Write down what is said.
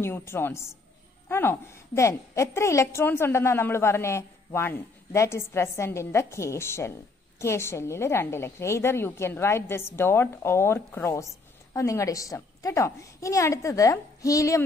Neutrons ആണോ? Then എത്ര electrons ഉണ്ടെന്നാ നമ്മൾ പറഞ്ഞേ? 1. That is present in the K shell. K ഷെല്ലിൽ 2 electron. Either you can write this dot or cross, അത് നിങ്ങളുടെ ഇഷ്ടം കേട്ടോ. ഇനി അടുത്തത് ഹീലിയം.